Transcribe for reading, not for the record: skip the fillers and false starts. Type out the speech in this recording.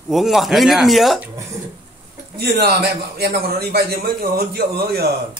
Uống ngọt như nước mía. Điên là mẹ em đang còn đi vay thêm mấy hơn triệu nữa kìa.